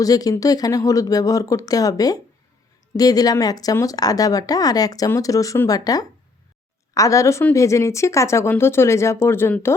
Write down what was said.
বুঝে কিন্তু এখানে হলুদ ব্যবহার করতে হবে। দিয়ে দিলাম 1 চামচ আদা বাটা আর 1 চামচ রসুন বাটা। আদা রসুন ভেজে নিচ্ছি কাঁচা গন্ধ চলে যাওয়া পর্যন্ত।